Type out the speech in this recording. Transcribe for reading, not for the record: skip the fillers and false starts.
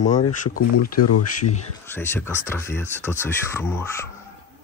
Mare și cu multe roșii. Și aici castraveți, toți și frumos.